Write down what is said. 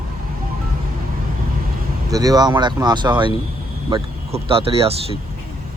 যদিও আমার এখনও আসা হয়নি, বাট খুব তাড়াতাড়ি আসছি।